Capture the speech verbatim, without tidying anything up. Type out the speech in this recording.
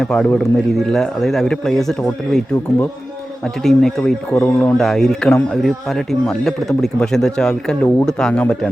പാടുപെടുന്ന രീതിയിലുള്ള, അതായത് അവർ players total wait നോക്കുമ്പോൾ മറ്റ് ടീമിനൊക്കെ വെയിറ്റ് കുറവുള്ളതുകൊണ്ടായിരിക്കണം അവർ പല ടീമും നല്ല പിടുത്തം പിടിക്കും. പക്ഷേ എന്താ വെച്ചാൽ അവർക്ക് ആ ലോഡ് താങ്ങാൻ പറ്റാണ്ട്.